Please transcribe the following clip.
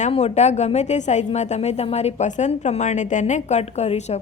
મોટા ગમે તે સાઇઝમાં તમે તમારી પસંદ પ્રમાણે તેને કટ કરી શકો.